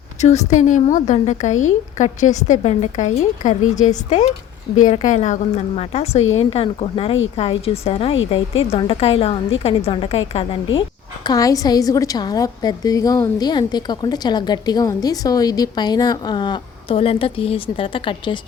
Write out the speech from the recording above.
చూస్తేనేమో దొండకాయ, కట్ చేస్తే బెండకాయ, కర్రీ చేస్తే బీరకాయ లాగుందనమాట. సో ఏంటనుకుంటున్నారా, ఈ కాయ చూసారా, ఇదైతే దొండకాయలా ఉంది కానీ దొండకాయ కాదండి. కాయ సైజు కూడా చాలా పెద్దదిగా ఉంది, అంతేకాకుండా చాలా గట్టిగా ఉంది. సో ఇది పైన తోలంతా తీసేసిన తర్వాత కట్ చేసి.